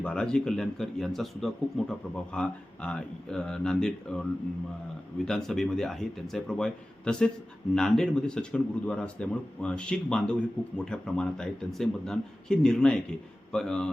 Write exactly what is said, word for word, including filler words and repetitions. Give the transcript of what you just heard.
बालाजी कल्याणकर यांचासुद्धा खूप मोठा प्रभाव हा अ, अ, नांदेड अ, म, विधानसभेमध्ये आहे, त्यांचाही प्रभाव आहे. तसेच नांदेडमध्ये सचखंड गुरुद्वारा असल्यामुळं अ, शीख बांधव हे खूप मोठ्या प्रमाणात आहेत, त्यांचे मतदान हे निर्णायक आहे. प.